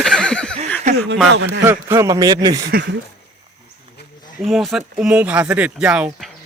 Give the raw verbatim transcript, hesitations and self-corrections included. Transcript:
มาเพิ่มเพิ่มมาเมตรหนึ่ง อุโมงค์สอุโมงค์ผาเสด็จยาว